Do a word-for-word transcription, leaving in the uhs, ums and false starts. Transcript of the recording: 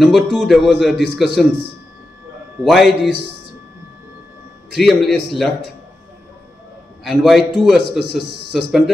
Number two, there was a discussions why these three M L As left and why two were suspended.